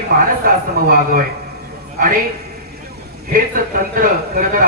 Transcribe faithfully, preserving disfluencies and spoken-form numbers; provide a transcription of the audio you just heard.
मानसा सम वागवाय. आणि हेच तंत्र खर तर.